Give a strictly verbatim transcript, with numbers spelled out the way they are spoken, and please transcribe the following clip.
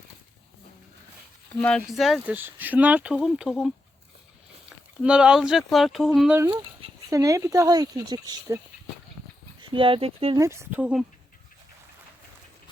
Bunlar güzeldir. Şunlar tohum tohum. Bunları alacaklar tohumlarını. Seneye bir daha ekilecek işte. Şu yerdekilerin hepsi tohum.